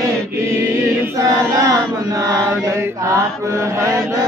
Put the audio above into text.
पीर सलाम अलैक, आप हैदर।